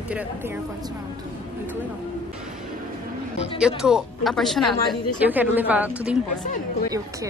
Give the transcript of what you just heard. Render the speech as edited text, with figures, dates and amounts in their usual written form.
Tem ar-condicionado. Muito legal. Eu tô apaixonada. Eu quero levar tudo embora. Eu quero.